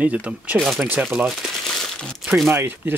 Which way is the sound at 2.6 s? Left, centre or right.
Right.